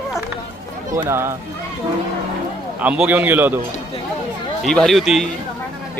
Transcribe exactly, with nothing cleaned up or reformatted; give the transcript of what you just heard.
हो ना, आंबो घेऊन गेलो होतो. ही भारी होती.